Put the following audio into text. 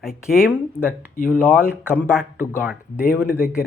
I came that you'll all come back to God. దేవుని దగ్గర.